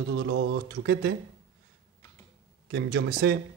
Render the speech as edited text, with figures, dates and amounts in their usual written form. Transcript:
Todos los truquetes que yo me sé.